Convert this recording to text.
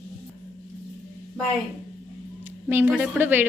Bye. మేము కూడా ఇప్పుడు వేడి.